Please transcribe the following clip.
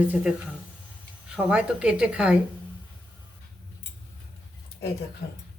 দেখুন, সবাই তো কেটে খায়। এই দেখুন।